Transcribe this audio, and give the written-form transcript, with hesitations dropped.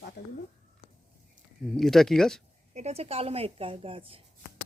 পাতাগুলো। এটা কি গাছ? এটা হচ্ছে কালো মেঘ গাছ।